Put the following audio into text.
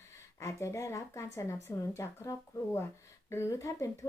อาจจะได้รับการสนับสนุนจากครอบครัว หรือถ้าเป็นธุ